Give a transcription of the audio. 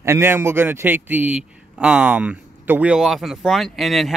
And then we're going to take the wheel off in the front and then